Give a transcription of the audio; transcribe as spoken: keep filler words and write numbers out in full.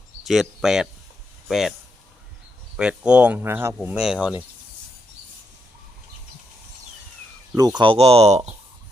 เจ็ดแปด แปด แปดกองนะครับผมแม่เขานี่ ลูกเขาก็